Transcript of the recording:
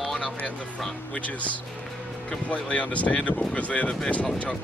Line up out the front, which is completely understandable because they're the best hot chocolate.